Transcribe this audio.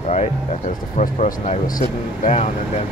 Right? Because the first person I was sitting down and then.